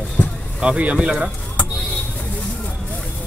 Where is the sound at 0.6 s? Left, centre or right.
Right.